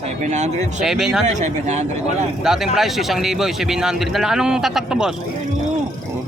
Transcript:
700. 700. 700 na lang. Dating price, 1,000, 700 na lang. Anong tatak to, boss? Ano?